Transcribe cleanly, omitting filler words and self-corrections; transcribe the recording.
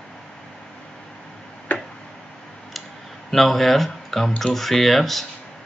Now here come to free apps.